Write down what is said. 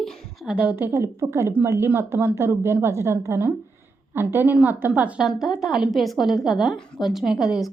అదైతే కలిపి కలిపి మళ్ళీ మొత్తం అంతా రుబ్బాను పచ్చడి అంతాను. అంటే నేను మొత్తం పచ్చడి అంతా తాలింపు వేసుకోలేదు కదా, కొంచెమే కదా.